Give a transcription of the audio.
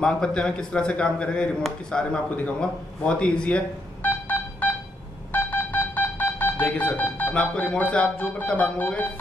मांग पत्ते में किस तरह से काम करेगा रिमोट के सहारे मैं आपको दिखाऊंगा, बहुत ही ईजी है। देखिए सर, अब मैं आपको रिमोट से आप जो पत्ता मांगोगे।